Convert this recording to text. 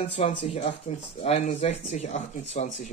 21, 61, 28.